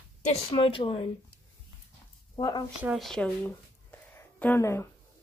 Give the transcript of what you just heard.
This is my drawing. What else should I show you? Don't know.